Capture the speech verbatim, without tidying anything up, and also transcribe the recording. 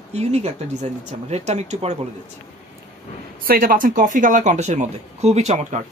Unique একটা design দিচ্ছি আমরা। রেটটা আমি একটু পরে বলে দিচ্ছি। সো এটা পাচ্ছেন কফি কালার কন্ট্রাস্টের মধ্যে, খুবই চমৎকার।